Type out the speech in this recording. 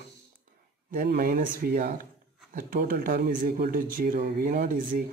Then minus VR. The total term is equal to 0. V naught is equal.